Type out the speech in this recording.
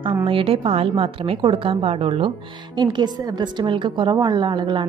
അമ്മയുടെ പാൽ മാത്രമേ കൊടുക്കാൻ പാടുള്ളൂ. In case breast milk കുറവുള്ള ആളുകളാണ്.